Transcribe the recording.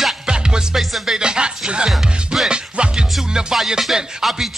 That back when Space Invader hats was in. Blend, rocking to Leviathan. I be.